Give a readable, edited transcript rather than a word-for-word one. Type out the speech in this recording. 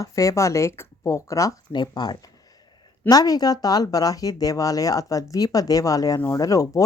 ಫೇವಾ lake, Pokhara, Nepal. ನಾವೀಗ ತಾಲ್ ಬರಾಹಿ ದೇವಾಲಯ ಅಥವಾ ದ್ವೀಪ ದೇವಾಲಯ ನೋಡಲು.